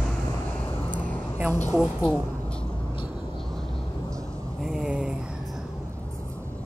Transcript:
É um corpo.